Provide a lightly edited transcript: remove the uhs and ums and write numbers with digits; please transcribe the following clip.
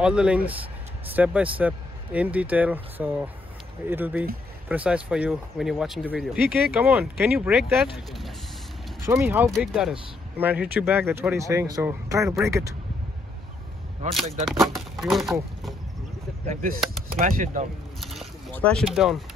All the links step by step in detail, so it'll be precise for you when you're watching the video. PK, come on, can you break that? Show me how big that is. It might hit you back, that's what he's saying, so try to break it. Not like that. Beautiful. Like this, smash it down. Smash it down.